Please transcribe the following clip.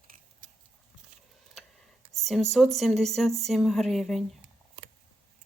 777 гривень.